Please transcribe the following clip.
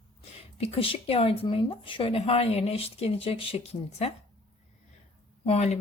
Bir kaşık yardımıyla şöyle her yerine eşit gelecek şekilde muhallebi.